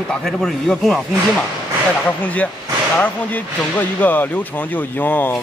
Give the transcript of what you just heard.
打开，这不是有一个共享风机嘛？再打开风机，打开风机，整个一个流程就已经。